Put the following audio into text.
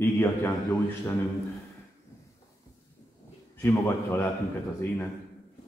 Égi Atyánk, jó Istenünk, simogatja a lelkünket az ének.